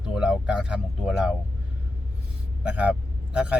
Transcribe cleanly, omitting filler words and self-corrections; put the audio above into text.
ตัวเราการทำของตัวเรา นะครับ ถ้าใคร